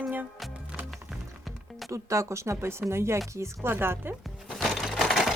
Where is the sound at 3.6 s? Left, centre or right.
Right.